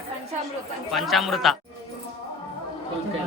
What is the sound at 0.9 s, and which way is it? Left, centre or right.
Speech, centre.